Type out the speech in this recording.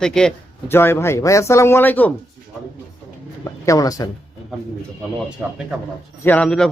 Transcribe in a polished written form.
থেকে জয় ভাই। ভাই আসসালামু আলাইকুম, কেমন আছেন? আলহামদুলিল্লাহ ভালো আছি, আপনি কেমন আছেন? জি আলহামদুলিল্লাহ।